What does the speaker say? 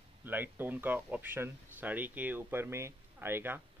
Light tone का option sari के ऊपर में आएगा।